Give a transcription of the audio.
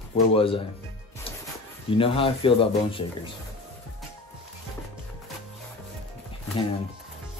Where was I? You know how I feel about Boneshakers. And